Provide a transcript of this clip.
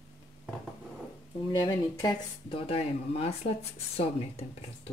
U mljeveni keks dodajemo maslac sobne temperature.